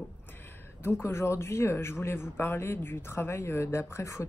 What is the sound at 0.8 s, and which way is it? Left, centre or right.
Speech, left.